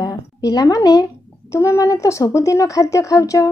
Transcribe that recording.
ପିଲାମାନେ, ତୁମେମାନେ ତ ସବୁଦିନ ଖାଦ୍ୟ ଖାଉଛ।